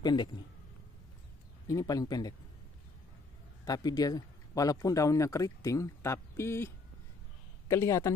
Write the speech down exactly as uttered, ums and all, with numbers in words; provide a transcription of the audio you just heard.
Pendek nih. Ini paling pendek. Tapi dia walaupun daunnya keriting, tapi kelihatan.